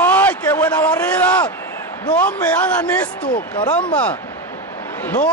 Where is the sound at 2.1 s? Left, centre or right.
Centre.